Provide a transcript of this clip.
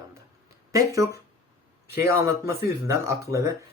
Pek çok şeyi anlatması yüzünden akılları.